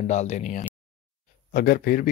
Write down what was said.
डाल देनी है। अगर फिर भी।